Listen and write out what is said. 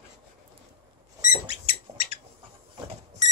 (no speech)